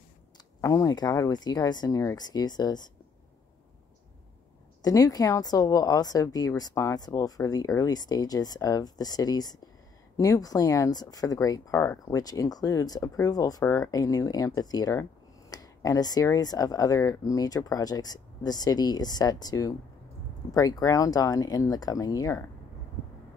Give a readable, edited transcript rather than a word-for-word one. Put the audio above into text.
Oh my God, with you guys and your excuses. The new council will also be responsible for the early stages of the city's new plans for the Great Park, which includes approval for a new amphitheater and a series of other major projects the city is set to break ground on in the coming year.